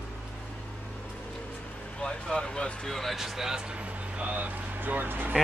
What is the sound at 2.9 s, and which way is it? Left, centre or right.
Speech, centre.